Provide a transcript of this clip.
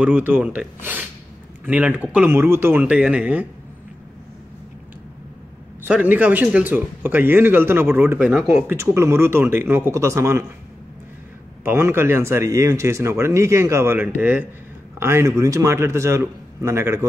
మురుగుతూ ఉంటాయి, నీలాంటి కుక్కలు మురుగుతూ ఉంటాయి అని. సరే, నీకు ఆ విషయం తెలుసు. ఒక ఏనుగు వెళ్తున్నప్పుడు రోడ్డు పైన పిచ్చి కుక్కలు మురుగుతూ ఉంటాయి, నువ్వు కుక్కతో సమానం. పవన్ కళ్యాణ్ సార్ ఏం చేసినా కూడా నీకేం కావాలంటే ఆయన గురించి మాట్లాడితే చాలు, నన్ను ఎక్కడికో.